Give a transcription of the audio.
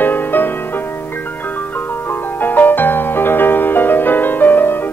(no speech)